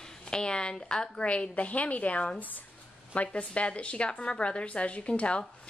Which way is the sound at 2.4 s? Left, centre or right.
Left.